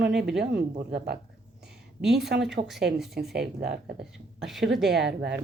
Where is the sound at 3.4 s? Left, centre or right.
Right.